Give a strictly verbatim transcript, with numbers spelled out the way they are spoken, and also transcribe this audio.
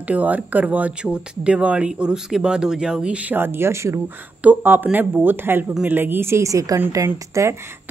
त्योहार करवा चौथ, दिवाली और उसके बाद हो जाओगी शादियाँ शुरू, तो आपने बहुत हेल्प मिलेगी इसे इसे कंटेंट तै।